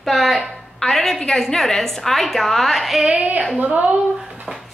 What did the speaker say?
But I don't know if you guys noticed, I got a little